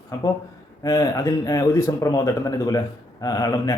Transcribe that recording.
അപ്പോൾ അതിൽ ഒരു ദിവസം പ്രമോദേട്ടൻ തന്നെ ഇതുപോലെ ആളും.